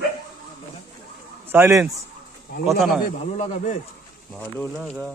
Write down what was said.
Silence, কথা নয়। ভালো লাগাবে, ভালো লাগা।